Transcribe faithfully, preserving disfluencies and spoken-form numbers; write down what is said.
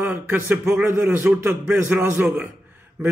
Kad se pogleda rezultat bez razloga.